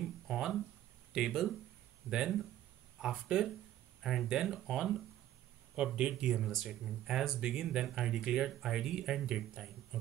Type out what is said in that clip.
On table, then after, and then on update DML statement as begin, then I declared ID and date time.